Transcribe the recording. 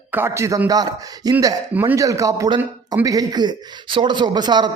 காட்சி தந்தார். இந்த மஞ்சள் காப்புடன் அம்பிகைக்கு சோடச உபசார.